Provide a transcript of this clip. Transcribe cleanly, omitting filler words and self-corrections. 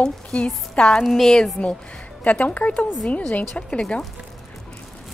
Conquista mesmo. Tem até um cartãozinho, gente. Olha que legal.